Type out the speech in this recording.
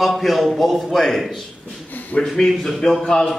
Uphill both ways, which means that Bill Cosby.